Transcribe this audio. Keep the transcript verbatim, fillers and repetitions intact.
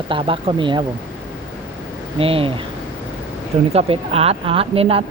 ตาบัคก็มีนะครับผม นี่ ตรงนี้ก็เป็น art art เน้น art.